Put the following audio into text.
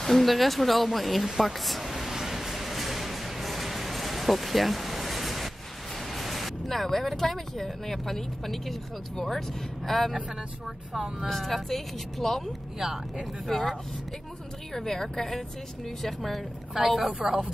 En de rest wordt allemaal ingepakt. Popje. Nou, we hebben een klein beetje, nou ja, paniek. Paniek is een groot woord. Even een soort van strategisch plan. Ja, inderdaad. Ik moet om 3 uur werken en het is nu zeg maar vijf over half.